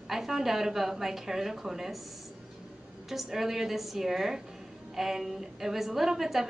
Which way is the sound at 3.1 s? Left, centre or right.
Centre.